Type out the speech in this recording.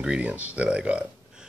Ingredients that I got.